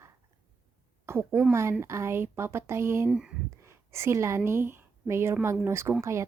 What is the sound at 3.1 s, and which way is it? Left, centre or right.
Speech, centre.